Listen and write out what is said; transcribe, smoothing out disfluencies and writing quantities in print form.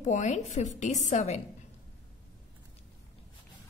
0.57.